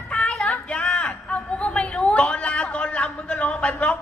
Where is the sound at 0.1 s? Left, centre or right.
Centre.